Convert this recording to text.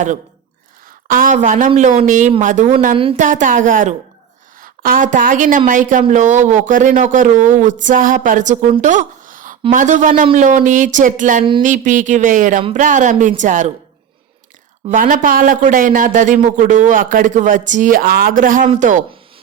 ఆ వనంలోని మధువునంతా తాగారు. ఆ తాగిన మైకంలో ఒకరినొకరు ఉత్సాహపరుచుకుంటూ మధువనంలోని చెట్లన్నీ పీకివేయడం ప్రారంభించారు. వనపాలకుడైన దధిముఖుడు అక్కడికి వచ్చి ఆగ్రహంతో,